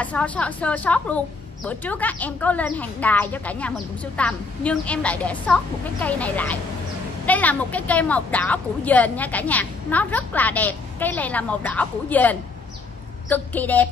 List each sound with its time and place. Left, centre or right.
0.0 s a woman's voice: centre